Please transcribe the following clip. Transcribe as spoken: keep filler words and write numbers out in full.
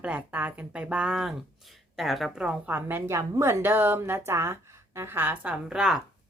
แปลกตากันไปบ้าง แต่รับรองความแม่นยำเหมือนเดิมนะจ๊ะนะคะสำหรับ